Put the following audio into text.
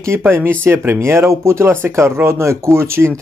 Ekipa emisije Premijera uputila se ka rodnoj kući.